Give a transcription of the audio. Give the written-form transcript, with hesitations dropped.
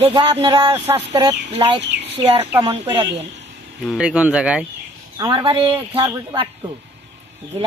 দেখে আপনারা subscribe, like, share, comment করে দিন। কোন জায়গায়? আমার বাড়ি খেয়ারপুর বাট্টু।